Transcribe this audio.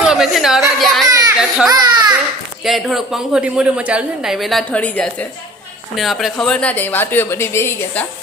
અમે છે ને અરડિયા આવીને ઠરવા માટે, ત્યારે થોડોક પંખો ધીમો ધીમો ચાલુ છે ને, ત્યાં વહેલા ઠરી જશે ને આપણે ખબર ના જાય. વાતું એ બધી બેસી ગયા હતા.